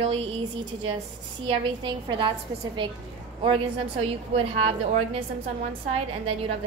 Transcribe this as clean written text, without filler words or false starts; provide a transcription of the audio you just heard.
Really easy to just see everything for that specific organism. So you would have the organisms on one side, and then you'd have the